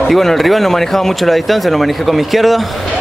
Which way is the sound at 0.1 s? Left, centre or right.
Centre.